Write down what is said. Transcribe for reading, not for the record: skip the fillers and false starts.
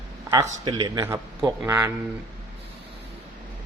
อาร์คสเตนเลสนะครับ พวกงาน